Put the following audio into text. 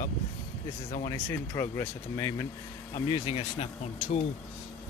This is the one, it's in progress at the moment. I'm using a snap-on tool.